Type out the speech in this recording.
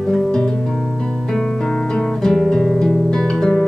(no speech)